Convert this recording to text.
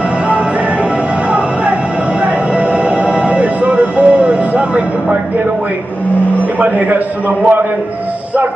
Hey, sorry, boys, I'm making my getaway. You might take us to the water and suck.